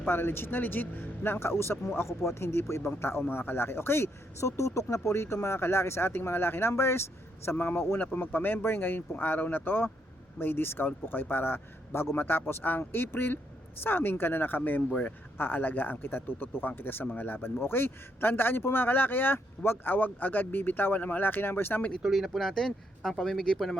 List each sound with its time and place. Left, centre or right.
0.0 s a man's voice: left
22.0 s speech: centre